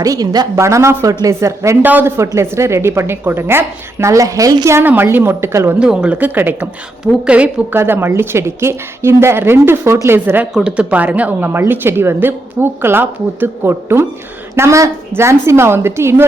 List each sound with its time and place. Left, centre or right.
0.0 s a woman's voice: right
0.5 s speech: right
1.8 s speech: right
2.1 s speech: right
4.0 s a woman's voice: right
5.0 s speech: right
5.8 s a woman's voice: centre
6.1 s speech: right
7.3 s speech: centre
7.7 s speech: right
10.6 s a woman's voice: centre; by 16.2 s right